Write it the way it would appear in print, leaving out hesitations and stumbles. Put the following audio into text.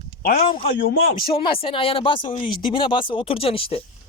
Ayağım kayıyor mal. Bir şey olmaz, sen ayağını bas, o dibine bas, oturacaksın işte.